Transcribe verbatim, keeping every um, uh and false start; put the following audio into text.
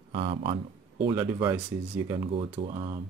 Um, on older devices, you can go to um,